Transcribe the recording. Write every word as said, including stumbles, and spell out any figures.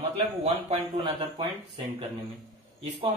मतलब one point to another point send करने में। इसको हम।